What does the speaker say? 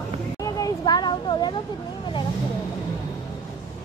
अगर इस बार आउट हो गया तो फिर नहीं मिलेगा फिर।